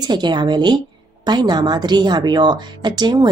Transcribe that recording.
ချယ်ခဲ့တာပဲလေ။ဘိုက်နာမှာတတိယပြီးတော့အတင်းဝင်